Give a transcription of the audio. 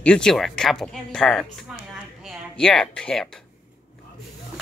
You two are a couple Can you perp. fix my iPad? You're a pip.